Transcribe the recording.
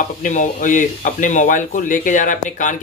आप अपने मोबाइल को लेके जा रहा है अपने कान।